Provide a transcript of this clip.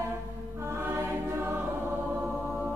I know.